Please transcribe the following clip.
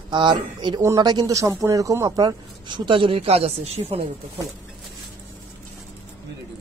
আর এর ওড়নাটা কিন্তু সম্পূর্ণ এরকম আপনার সুতা জরির কাজ আছে শিফনের উপর। খোলে।